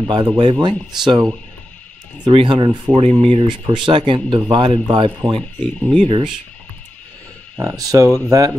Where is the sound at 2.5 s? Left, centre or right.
Right.